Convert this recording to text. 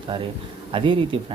ಅದೇ ರೀತಿ.